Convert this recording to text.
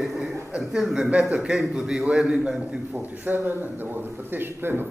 Until the matter came to the UN in 1947, and there was a petition, plan of